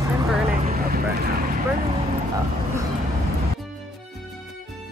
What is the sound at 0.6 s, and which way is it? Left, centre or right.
Vehicle, right.